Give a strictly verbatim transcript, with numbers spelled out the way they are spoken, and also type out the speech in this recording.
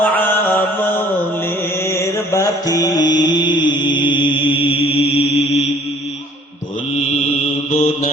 আমলের বাতি। ভুলবো।